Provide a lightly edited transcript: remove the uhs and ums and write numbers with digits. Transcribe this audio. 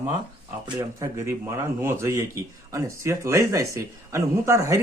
આપણે એમ થાય ગરીબ માણસ નો જઈએ કી અને શેઠ લઈ જાય છે અને હું તાર હારી.